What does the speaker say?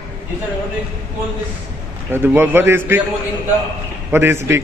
What is big? What is big?